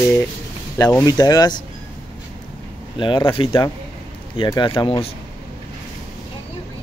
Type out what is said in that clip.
La bombita de gas, la garrafita, y acá estamos.